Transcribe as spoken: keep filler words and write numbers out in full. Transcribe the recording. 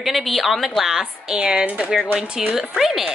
Gonna be on the glass and we're going to frame it.